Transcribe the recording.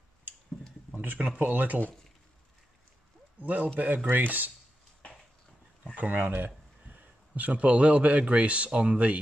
I'm just going to put a little bit of grease. I'll come around here. I'm just going to put a little bit of grease on these.